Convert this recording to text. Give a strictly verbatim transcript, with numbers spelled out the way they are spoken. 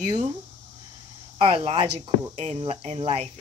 You are logical in, in life.